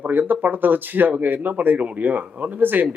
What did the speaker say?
அப்புறம் எந்த பணத்தை வச்சு அவங்க என்ன பண்ணிட முடியும்? ஒன்றுமே செய்ய முடியாது.